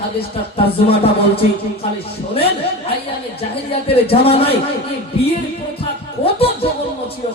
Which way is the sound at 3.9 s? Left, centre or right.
Left.